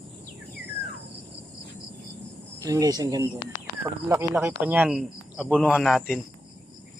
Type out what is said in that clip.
Yun guys, hanggang doon. Pag laki-laki pa niyan, abunuhan natin.